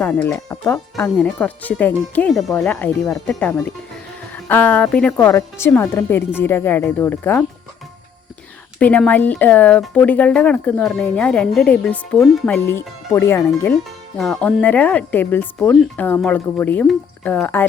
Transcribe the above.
സാധനമല്ലേ. അപ്പോൾ അങ്ങനെ കുറച്ച് തേങ്ങയ്ക്ക് ഇതുപോലെ അരി വറുത്തിട്ടാൽ മതി. പിന്നെ കുറച്ച് മാത്രം പെരിഞ്ചീരകം ആഡ് ചെയ്ത് കൊടുക്കുക. പിന്നെ പൊടികളുടെ കണക്കെന്ന് പറഞ്ഞു കഴിഞ്ഞാൽ 2 ടേബിൾ സ്പൂൺ മല്ലി പൊടിയാണെങ്കിൽ 1.5 ടേബിൾ സ്പൂൺ മുളക് പൊടിയും.